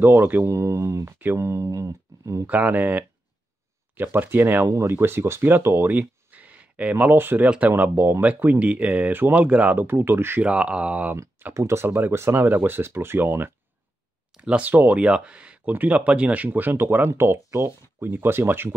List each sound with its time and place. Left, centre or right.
0.0 s speech: right
0.5 s speech: right
2.4 s speech: right
7.4 s speech: centre
7.7 s speech: right
9.8 s speech: right
10.4 s speech: centre
11.5 s speech: right
14.3 s a sound: centre
14.6 s speech: right
17.1 s speech: right